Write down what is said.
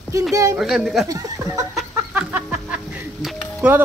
Hindi. Ay, hindi ka. Kuna.